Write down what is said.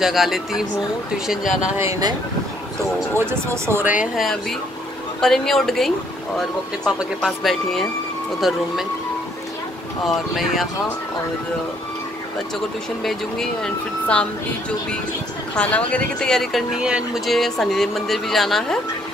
जगा लेती हूँ, ट्यूशन जाना है इन्हें, तो वो जस्ट वो सो रहे हैं अभी। परिणी उठ गई और वो अपने पापा के पास बैठी हैं उधर रूम में, और मैं यहाँ और बच्चों को ट्यूशन भेजूँगी एंड फिर शाम की जो भी खाना वगैरह की तैयारी करनी है। एंड मुझे शनिदेव मंदिर भी जाना है।